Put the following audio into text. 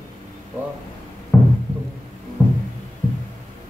Đúng không?